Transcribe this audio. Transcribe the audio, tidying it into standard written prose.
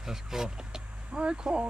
That's cool. High quality.